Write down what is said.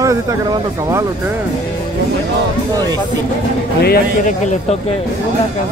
Si está grabando cabal o qué. Ella quiere que le toque una canción.